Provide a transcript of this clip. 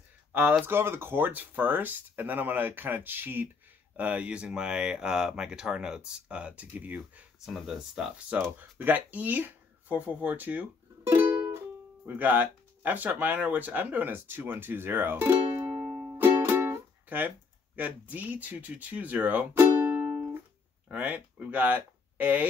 Let's go over the chords first, and then I'm gonna kind of cheat using my guitar notes to give you some of the stuff. So we got E, 4 4 4 2. We've got F sharp minor, which I'm doing as 2 1 2 0. Okay. We got D, 2 2 2 0. All right. We've got A.